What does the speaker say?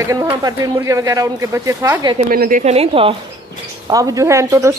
लेकिन वहाँ पर फिर मुर्गे वगैरह उनके बच्चे खा गए थे, मैंने देखा नहीं था। अब जो है टोटल।